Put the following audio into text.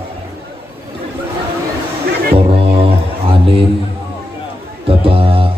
Para alim, Bapak.